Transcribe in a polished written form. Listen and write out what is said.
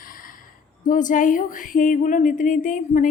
তো যাই হোক, এইগুলো নিতে নিতেই মানে।